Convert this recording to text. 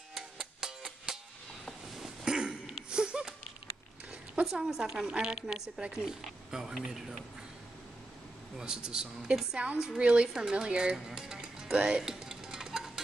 What song was that from? I recognized it, but I couldn't. Oh, I made it up. Unless it's a song. It sounds really familiar, but.